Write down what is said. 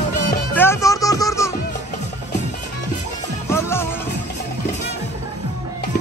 Gel dur dur dur dur. Allah.